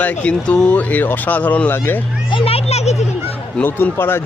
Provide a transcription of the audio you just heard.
কিন্তু এর অসাধারণ লাগে। লাইট লাগিয়েছি কিন্তু। নতুন পাড়া।